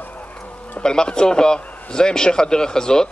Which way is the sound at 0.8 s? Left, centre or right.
Centre.